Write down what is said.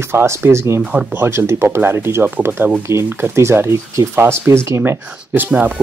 Fast pace game है और बहुत जल्दी पॉपुलैरिटी जो आपको पता है वो गेन करती जा रही है, क्योंकि fast pace game है जिसमें आपको।